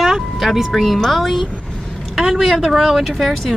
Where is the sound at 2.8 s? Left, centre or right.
Centre.